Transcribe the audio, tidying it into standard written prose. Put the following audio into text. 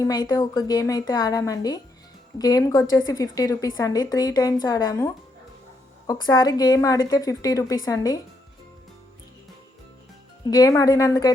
మేమైతే ఒక గేమ్ అయితే ఆడామండి. గేమ్కి వచ్చేసి 50 రూపీస్ అండి. 3 టైమ్స్ ఆడాము. ఒకసారి గేమ్ ఆడితే 50 రూపీస్ అండి. గేమ్ ఆడినందుకైతే.